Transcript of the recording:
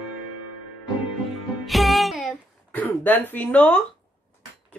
Dan Vino.